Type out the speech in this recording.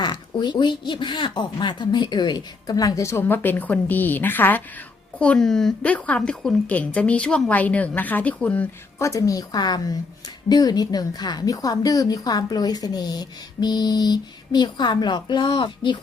อุ๊ยอุ๊ย25ออกมาทำไมเอ่ยกำลังจะชมว่าเป็นคนดีนะคะ คุณด้วยความที่คุณเก่งจะมีช่วงวัยหนึ่งนะคะ ที่คุณก็จะมีความดื้อนิดนึงค่ะ มีความดื้อ มีความโปรยเสน่ห์ มีความหลอกล่อ มี